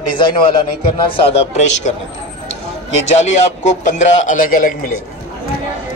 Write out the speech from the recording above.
Design वाला नहीं करना, सादा प्रेस करना। ये जाली आपको 15 अलग अलग मिलेगी।